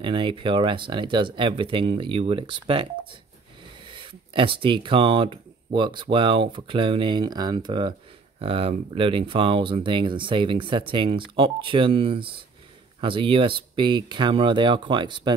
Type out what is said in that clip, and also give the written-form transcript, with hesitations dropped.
In APRS, and it does everything that you would expect. SD card works well for cloning and for loading files and things and saving settings. Options, has a USB camera. They are quite expensive.